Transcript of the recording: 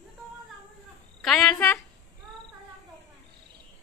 कहाँ जाना सर?